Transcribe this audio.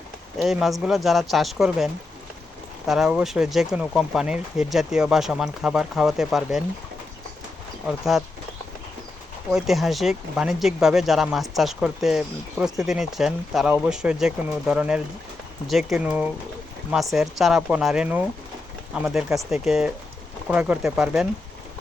এই মাছগুলো যারা চাষ করবেন তারা অবশ্যই যে কোনো কোম্পানির ফিড জাতীয় ভাসমান খাবার খাওয়াতে পারবেন। অর্থাৎ ঐতিহাসিক বাণিজ্যিকভাবে যারা মাছ চাষ করতে প্রস্তুতি নিচ্ছেন তারা অবশ্যই যে কোনো ধরনের যে কোনো মাছের চারাপোনা রেণু আমাদের কাছ থেকে ক্রয় করতে পারবেন।